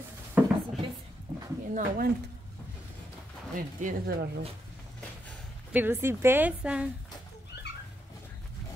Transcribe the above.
Sí pesa. Que no aguanto. Mira, tienes la ropa. Pero sí pesa.